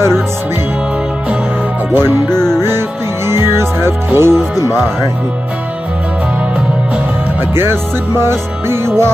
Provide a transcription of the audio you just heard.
Sleep. I wonder if the years have closed the mind. I guess it must be.